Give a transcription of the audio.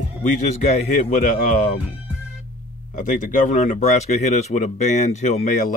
We just got hit with a, I think the governor of Nebraska hit us with a ban till May 11th.